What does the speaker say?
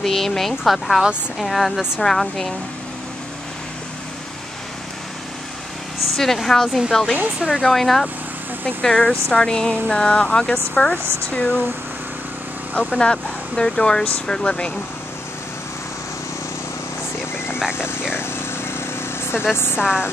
The main clubhouse and the surrounding student housing buildings that are going up. I think they're starting August 1st to open up their doors for living. Let's see if we come back up here. So this